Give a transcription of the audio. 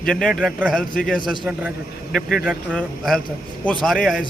جنے director health سیگے، assistant director, deputy director health, اوہ سارے آئے۔